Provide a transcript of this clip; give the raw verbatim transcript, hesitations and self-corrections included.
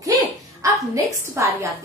Okay, अब next बारी आती।